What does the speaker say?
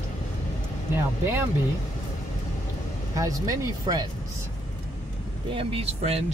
Now, Bambi has many friends. Bambi's friends.